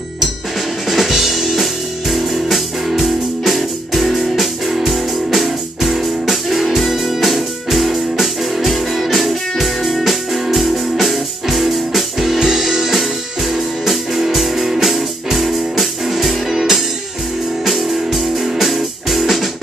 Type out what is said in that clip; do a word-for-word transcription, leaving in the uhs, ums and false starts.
(no speech)